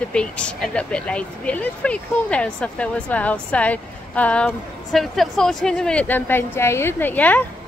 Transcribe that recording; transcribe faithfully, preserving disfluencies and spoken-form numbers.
The beach a little bit later. But it looks pretty cool there and stuff though as well. So, um, so look forward to in a minute then, Benjay, isn't it? Yeah?